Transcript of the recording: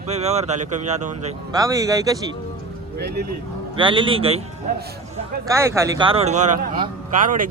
व्यवहार झाले, कमी जादा होऊन जाईल. बाबा, ही गाय कशी? व्यालेली गाय. काय खाली? कारवड गोरा? कारवड.